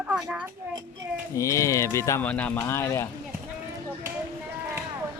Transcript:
นี่พี่ตั้มเอาน้ำมาให้เลยอะ ขอบคุณนะคะ